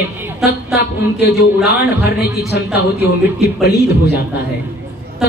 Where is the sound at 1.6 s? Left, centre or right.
Left.